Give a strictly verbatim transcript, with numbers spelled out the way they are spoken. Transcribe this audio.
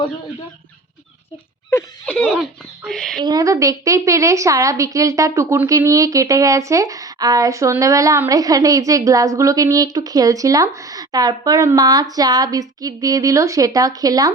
এখানে তো দেখতেই পেলে সারা বিকেলটা টুকুনকে নিয়ে কেটে গেছে। আর সন্ধ্যাবেলা আমরা এখানে এই যে গ্লাসগুলোকে নিয়ে একটু খেলছিলাম, তারপর মা চা বিস্কিট দিয়ে দিল, সেটা খেলাম।